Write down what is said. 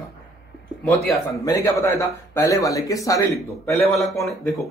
बहुत ही आसान। मैंने क्या बताया था, पहले वाले के सारे लिख दो। पहले वाला कौन है, देखो।